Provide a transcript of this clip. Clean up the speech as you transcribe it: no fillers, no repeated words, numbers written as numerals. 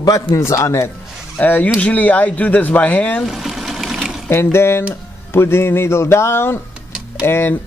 Buttons on it. Usually I do this by hand and then put the needle down and